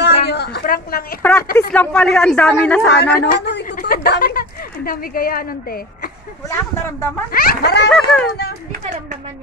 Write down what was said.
Prank lang eh. Practice lang pala yun. Ang dami na sana, no? Ano, ito to, ang dami. Ang dami kaya nun, te. Wala akong naramdaman. Marami yung una. Hindi naramdaman.